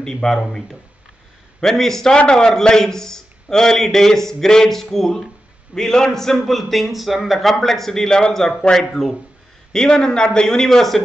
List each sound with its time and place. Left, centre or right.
0.0 s a man's voice: centre
2.1 s a man's voice: centre
6.3 s a man's voice: centre